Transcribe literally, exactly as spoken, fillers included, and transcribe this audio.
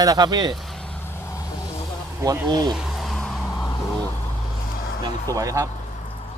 นะครับพี่ กวนอู ดู ยังสวยครับ